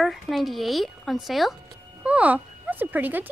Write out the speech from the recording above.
$4.98 on sale. Oh, that's a pretty good deal.